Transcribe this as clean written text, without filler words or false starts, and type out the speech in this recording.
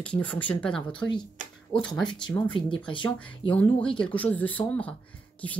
Qui ne fonctionne pas dans votre vie. Autrement, effectivement, on fait une dépression et on nourrit quelque chose de sombre qui